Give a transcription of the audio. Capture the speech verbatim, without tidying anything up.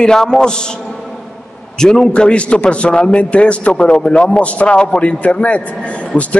Miramos, yo nunca he visto personalmente esto, pero me lo han mostrado por internet. Usted